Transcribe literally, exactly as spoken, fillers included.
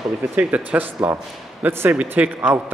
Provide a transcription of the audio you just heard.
If you take the Tesla, let's say we take out